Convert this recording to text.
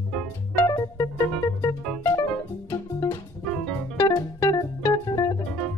(no speech)